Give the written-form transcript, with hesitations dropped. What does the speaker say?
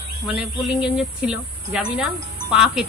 মানে polling agent ছিল, যাবি না, পা কেটে।